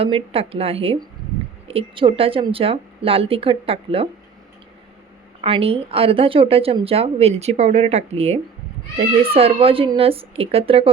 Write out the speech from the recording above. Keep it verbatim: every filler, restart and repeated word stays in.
मीठ टाकलं आहे, एक छोटा चमचा लाल तिखट टाकलं आणि अर्धा छोटा चमचा वेलची पावडर टाकली आहे. तर हे सर्व जिन्नस एकत्र.